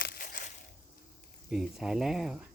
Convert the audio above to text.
เปล่งสายแล้ว